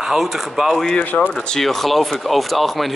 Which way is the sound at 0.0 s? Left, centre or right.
Centre.